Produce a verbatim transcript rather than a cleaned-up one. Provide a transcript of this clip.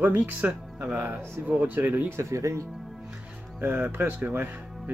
Remix. Ah bah, si vous retirez le X, ça fait Remix. Euh, presque, ouais.